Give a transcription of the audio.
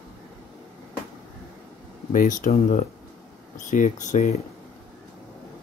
Based on the CXA.